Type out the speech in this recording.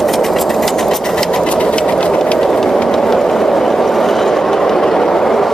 (no speech)